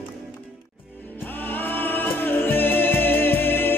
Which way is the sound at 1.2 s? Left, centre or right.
Left.